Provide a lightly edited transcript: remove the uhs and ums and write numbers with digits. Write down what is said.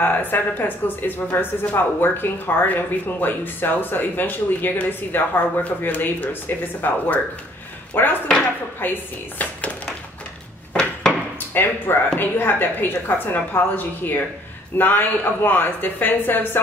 Seven of Pentacles is reversed. It's about working hard and reaping what you sow. So eventually you're going to see the hard work of your labors if it's about work. What else do we have for Pisces? Emperor, and you have that Page of Cups and apology here. Nine of Wands, defensive.